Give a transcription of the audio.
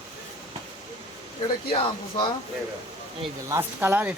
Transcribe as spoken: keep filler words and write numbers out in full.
এটা কি আম চাচা? এই যে লাস্ট কালার।